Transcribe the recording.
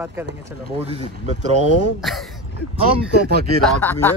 बात करेंगे। चलो मोदी जी मित्रों, हम तो फकीर आदमी है।